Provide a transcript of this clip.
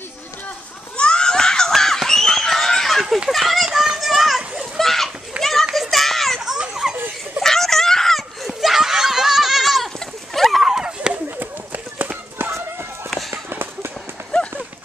Get up the stairs! Oh my! Tony!